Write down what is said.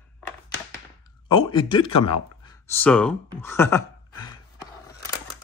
Oh, it did come out. So.